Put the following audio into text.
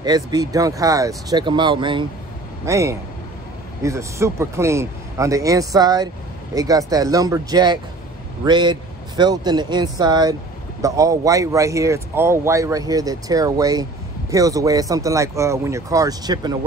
SB Dunk Highs. Check them out, man. Man, these are super clean. On the inside, it got that lumberjack red felt in the inside. The all white right here, it's all white right here that tear away, peels away. It's something like when your car is chipping away.